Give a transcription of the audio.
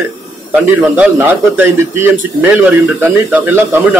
தண்ணீர் வந்தால் 45 TMCக்கு மேல் வருகின்ற தண்ணீர் எல்லாம் தமிழ்நாடு.